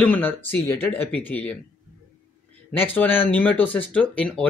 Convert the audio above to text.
Columnar ciliated epithelium. Next one है nematocyst इन।